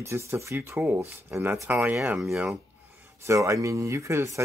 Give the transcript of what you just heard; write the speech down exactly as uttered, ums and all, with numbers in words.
Just a few tools, and that's how I am, you know. So, I mean, you could